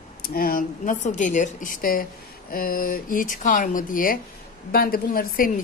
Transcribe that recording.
Nasıl gelir işte, iyi çıkar mı diye. Ben de bunları senin